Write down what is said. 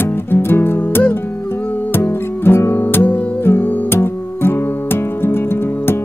(no speech)